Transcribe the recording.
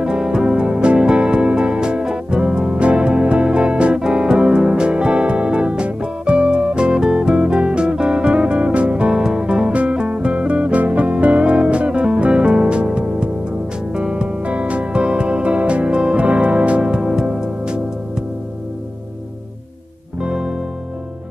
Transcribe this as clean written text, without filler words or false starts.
(no speech)